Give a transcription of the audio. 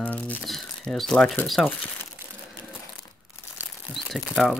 And here's the lighter itself. Let's take it out of